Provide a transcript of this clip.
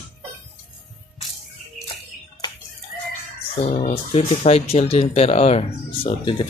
So 25 children per hour. So 25.